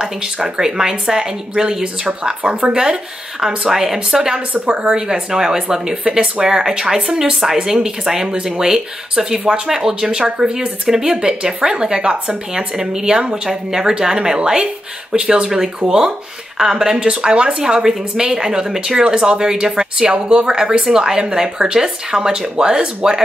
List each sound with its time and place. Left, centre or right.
0.0 s speech: centre
3.3 s speech: centre
15.8 s speech: right
16.5 s speech: centre